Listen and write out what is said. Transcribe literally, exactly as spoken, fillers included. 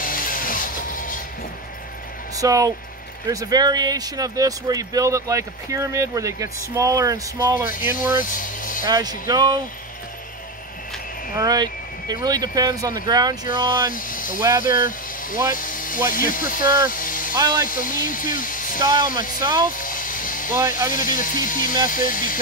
So there's a variation of this where you build it like a pyramid, where they get smaller and smaller inwards as you go. All right, it really depends on the ground you're on, the weather, what, what you prefer. I like the lean-to style myself, but I'm gonna do the teepee method because